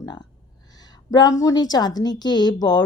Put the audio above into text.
না। ব্রাহ্মণী চাঁদনীকে বড়।